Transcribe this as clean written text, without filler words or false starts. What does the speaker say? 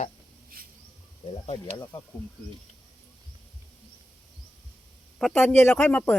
เดี๋ยวเราก็คุมคืน พอตอนเย็นเราค่อยมาเปิด